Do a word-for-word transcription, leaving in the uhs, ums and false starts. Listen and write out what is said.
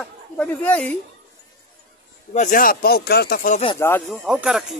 E vai me ver aí. E vai dizer, rapaz, o cara tá falando a verdade, viu? Olha o cara aqui.